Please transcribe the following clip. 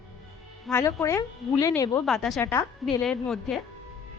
ভালো করে গুলে নেব বাতাসাটা বেলের মধ্যে।